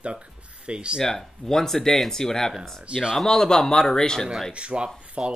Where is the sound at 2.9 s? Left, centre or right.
Centre.